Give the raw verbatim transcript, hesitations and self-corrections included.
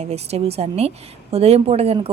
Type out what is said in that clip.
Vegetables అన్నీ. ఉదయం పూట కనుక.